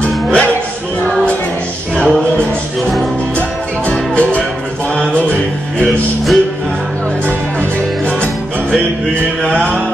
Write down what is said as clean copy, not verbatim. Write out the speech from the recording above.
Let it snow, let it snow, let it snow. But when we finally kissed goodnight, I hate being out.